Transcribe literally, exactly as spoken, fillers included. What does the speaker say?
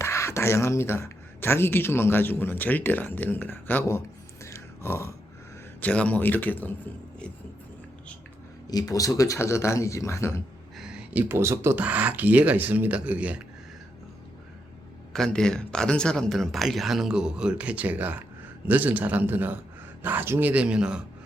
다 다양합니다. 자기 기준만 가지고는 절대로 안 되는 거라. 그리고 어 제가 뭐 이렇게 이 보석을 찾아다니지만은 이 보석도 다 기회가 있습니다. 그게. 그런데 빠른 사람들은 빨리 하는 거고 그걸 캐치가 늦은 사람들은 나중에 되면은.